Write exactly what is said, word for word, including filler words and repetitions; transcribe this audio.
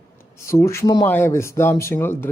സൂക്ഷ്മമായ വിശദാംശങ്ങൾ.